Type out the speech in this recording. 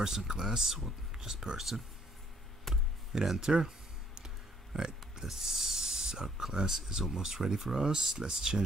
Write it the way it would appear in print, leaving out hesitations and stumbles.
Person class, well, just person. Hit enter. All right, our class is almost ready for us. Let's change.